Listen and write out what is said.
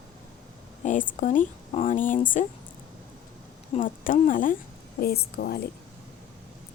వేసుకొని ఆనియన్స్ మొత్తం అలా వేసుకోవాలి.